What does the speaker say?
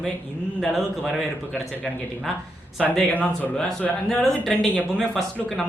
இந்த அளவுக்கு வரவேற்பு கிடச்சிருக்கான்னு கேட்டிங்கன்னா சந்தேகம் தான் சொல்லுவேன். ஸோ அந்த அளவுக்கு ட்ரெண்டிங் எப்பவுமே ஃபர்ஸ்ட் லுக் நம்ம.